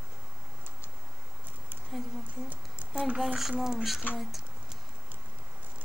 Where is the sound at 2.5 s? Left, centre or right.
Centre.